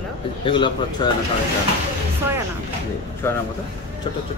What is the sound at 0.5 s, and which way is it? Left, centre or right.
Speech, centre.